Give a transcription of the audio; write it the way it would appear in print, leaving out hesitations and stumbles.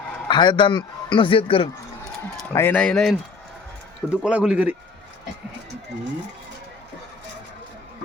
হায়াত দান নসিহত করুক। আইন আইন আইন, শুধু কোলাকুলি করি।